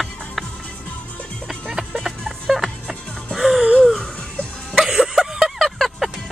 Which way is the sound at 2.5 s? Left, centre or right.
Centre.